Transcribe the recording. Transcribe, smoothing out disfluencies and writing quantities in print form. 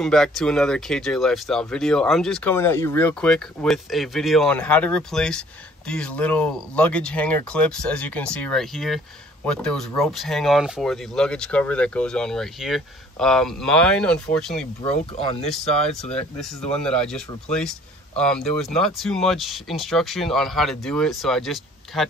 Welcome back to another KJ Lifestyle video. I'm just coming at you real quick with a video on how to replace these little luggage hanger clips, as you can see right here, what those ropes hang on for the luggage cover that goes on right here. Mine unfortunately broke on this side, so that this is the one that I just replaced. There was not too much instruction on how to do it, so I just had